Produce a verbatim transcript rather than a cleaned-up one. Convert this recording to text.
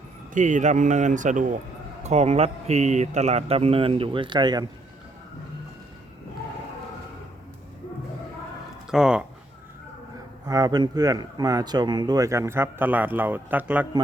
ที่ดำเนินสะดวกคลองลัดพีตลาดดำเนินอยู่ใกล้ๆกัน ก็ พาเพื่อนๆมาชมด้วยกันครับ ตลาดเหล่าตักลัก